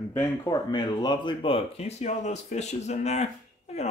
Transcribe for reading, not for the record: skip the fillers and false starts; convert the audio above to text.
And Ben Court made a lovely book. Can you see all those fishes in there? Look at